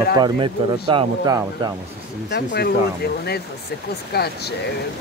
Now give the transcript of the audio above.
Par metara tamo, tamo, tamo su svi Tamo je ludilo, ne zna se ko skače.